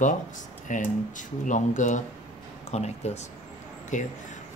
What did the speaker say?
Box and two longer connectors. Okay.